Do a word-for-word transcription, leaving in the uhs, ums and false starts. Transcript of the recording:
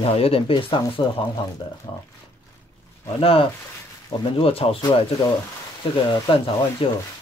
啊，有点被上色黄黄的啊。啊，那我们如果炒出来这个这个蛋炒饭就。